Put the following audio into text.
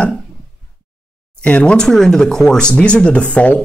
And once we are into the course, these are the default